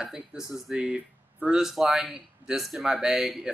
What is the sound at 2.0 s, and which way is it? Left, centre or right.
Speech, centre.